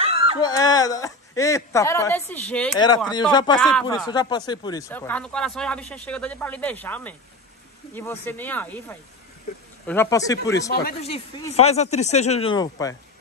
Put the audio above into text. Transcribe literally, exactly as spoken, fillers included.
É, eita, pai. Era Desse jeito, porra, Era tri... Eu já passei por isso, eu já passei por isso, pai. Tocava no coração e a bichinha chega doida pra lhe beijar, man. E você nem aí, velho. Eu já passei por isso, pai. Momentos difíceis. Faz a tristeza de novo, pai.